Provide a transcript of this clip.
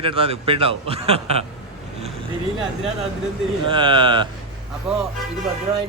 എടുത്താൽ മതി, ഉപ്പിണ്ടാവും. തിരിയില്ല, അതിനകത്ത് അതിനും തിരിയില്ല. അപ്പോ ഇത് ഭദ്രമായിട്ട്.